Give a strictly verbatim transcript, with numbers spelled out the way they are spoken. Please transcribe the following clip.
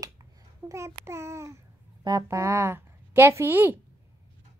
पापा। पापा। कैफी।